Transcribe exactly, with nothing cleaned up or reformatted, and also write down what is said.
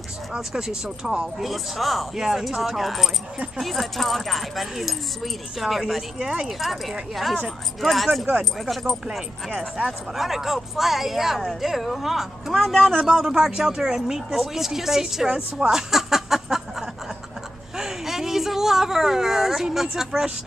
Well, it's because he's so tall. He looks, He's tall. He's a Yeah, he's a tall tall guy. boy. He's a tall guy, but he's a sweetie. Come here, So he's, buddy. Yeah, yeah, Come here. Come Yeah, he said, on. That's good, good, good. We're gonna go play. Yes, that's what I want. Want to go play? Yeah, we do, huh? Come on down to the Baldwin Park Shelter and meet this Oh, he's kissy kissy face too. Francois. And he's a lover. Yes, he needs a fresh